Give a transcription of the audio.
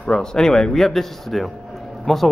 Gross. Anyway, we have dishes to do. I'm also